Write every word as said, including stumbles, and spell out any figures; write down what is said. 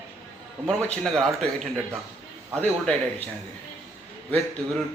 ரொம்ப ரொம்ப சின்ன car, Alto eight hundred தான். அதே இவ்வளோ டைட் ஆகிடுச்சு எனக்கு. வேர்த்து விறுவிறுத்து.